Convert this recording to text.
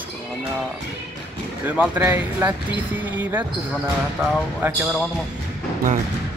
Þannig að við höfum aldrei lent í því í vetur, þannig að þetta á ekki að vera vandamál. Nei.